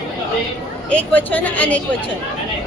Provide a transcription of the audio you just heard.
एक वचन, अनेक वचन.